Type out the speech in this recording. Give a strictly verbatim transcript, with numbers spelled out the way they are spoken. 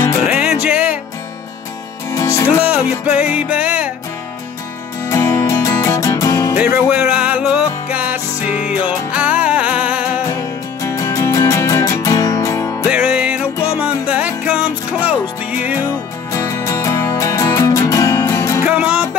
But Angie, still love you, baby. Everywhere I look, I see your eyes. There ain't a woman that comes close to you. Come on.